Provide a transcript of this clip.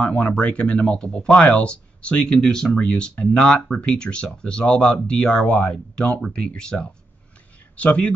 Might want to break them into multiple files so you can do some reuse and not repeat yourself. This is all about DRY. Don't repeat yourself. So if you